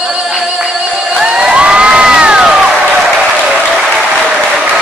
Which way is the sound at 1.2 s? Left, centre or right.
Centre.